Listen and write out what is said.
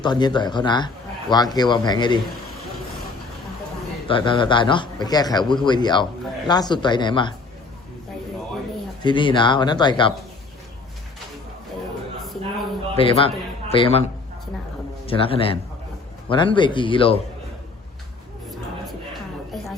ตอนเย็นต่อยเขานะ วางเกมวางแผนไงดี ต่อยตามสไตล์เนาะไปแก้ไขอาวุธเข้าเวทีเอา ล่าสุดต่อยไหนมา ไปที่นี่ครับ ที่นี่นะวันนั้นต่อยกับ ไปสิงห์บุรีครับ เป็นไงบ้างเป็นไงบ้าง ชนะครับ ชนะคะแนน วันนั้นเวทกี่กิโล 35ไอ้